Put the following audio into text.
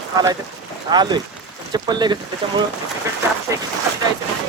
आलाय तर आलोय, पण चप्पल लय घसरते, त्याच्यामुळं तिकडच्या आमच्या खाली जायचं.